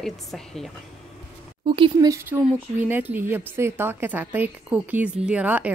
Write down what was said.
الصحية. وكيف ما شفتوا مكونات اللي هي بسيطة كتعطيك كوكيز اللي رائع.